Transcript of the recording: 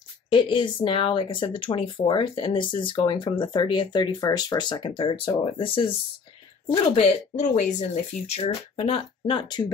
It is now, like I said, the 24th, and this is going from the 30th, 31st, 1st, 2nd, 3rd. So this is a little ways in the future, but not too